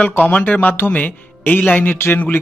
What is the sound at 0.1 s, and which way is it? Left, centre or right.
Speech, left.